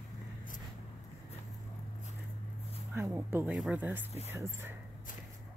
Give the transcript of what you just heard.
I won't belabor this because